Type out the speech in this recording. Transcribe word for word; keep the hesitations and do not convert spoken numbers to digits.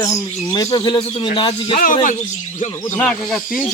এখন মেপে ফেলেছো তুমি না জিজ্ঞেস করে। না কাকা, তিনশো।